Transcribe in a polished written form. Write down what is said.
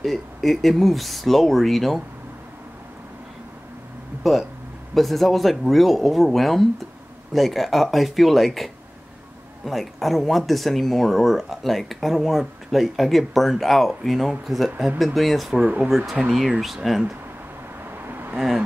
It moves slower, you know? But since I was like real overwhelmed, like I feel like I don't want this anymore, or like I don't want, like I get burned out, you know, because I've been doing this for over 10 years, and.